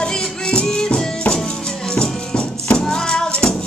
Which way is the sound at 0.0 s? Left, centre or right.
Left.